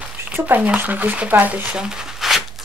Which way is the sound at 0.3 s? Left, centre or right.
Right.